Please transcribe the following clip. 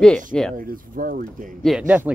Yeah. Right? It's very dangerous. Yeah, it definitely.